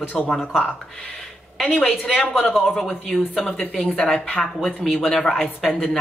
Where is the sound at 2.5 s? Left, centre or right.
Centre.